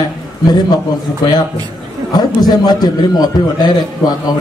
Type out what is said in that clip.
Mirima kwa mfuko yako. Haukusema watu ya Mirima wapewe direct kwa account.